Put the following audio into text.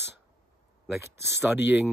Like studying.